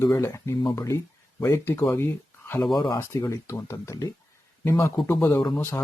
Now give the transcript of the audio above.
ವೇಳೆ ನಿಮ್ಮ ಬಳಿ ವೈಯಕ್ತಿಕವಾಗಿ ಹಲವಾರು ಆಸ್ತಿಗಳಿತ್ತು ಅಂತಂದಲ್ಲಿ ನಿಮ್ಮ ಕುಟುಂಬದವರನ್ನು ಸಹ.